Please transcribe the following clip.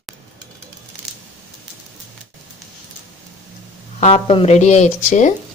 Appam ready ஆயிடுச்சு.